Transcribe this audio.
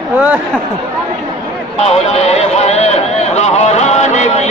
ज़हरा ने।